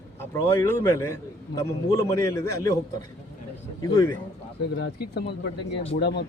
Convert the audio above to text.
ಆ ಪ್ರವಾಹ ಇಳಿದ ಮೇಲೆ ತಮ್ಮ ಮೂಲ ಮನೆಯಲ್ಲಿದೆ, ಅಲ್ಲೇ ಹೋಗ್ತಾರೆ. ಇದು ಇದೆ. ಸರ್, ರಾಜಕೀಯಕ್ಕೆ ಸಂಬಂಧಪಟ್ಟಂಗೆ ಬುಡ.